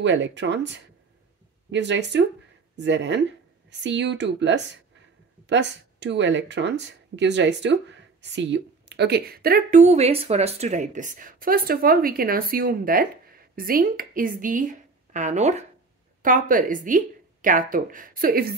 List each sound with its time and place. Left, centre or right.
0.0 s a woman's voice: right